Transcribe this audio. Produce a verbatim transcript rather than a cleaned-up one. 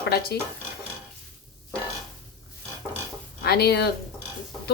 पापडाची. आणि.